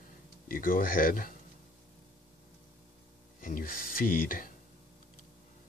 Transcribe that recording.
You go ahead and you feed.